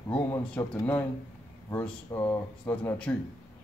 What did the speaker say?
Romans chapter 9, verse starting at 3.